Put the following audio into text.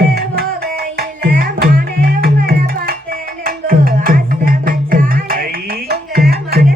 போகையில மானே உங்களை பார்த்தேனுங்கோ ஆசை மச்சானே. உங்க.